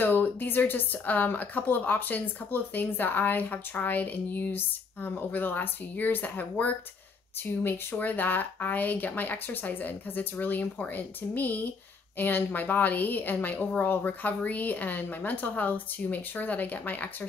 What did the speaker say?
So these are just a couple of options, a couple of things that I have tried and used over the last few years that have worked to make sure that I get my exercise in, because it's really important to me and my body and my overall recovery and my mental health to make sure that I get my exercise.